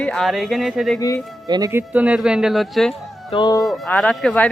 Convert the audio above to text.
আর এখানে এসে দেখি এখানে কীর্তনের প্যান্ডেল হচ্ছে। তো আর আজকে বাইরে।